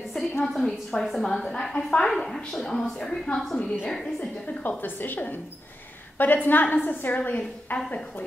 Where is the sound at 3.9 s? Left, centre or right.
Centre.